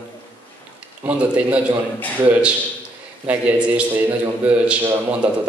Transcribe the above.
Mondott egy nagyon bölcs megjegyzést, vagy egy nagyon bölcs mondatot.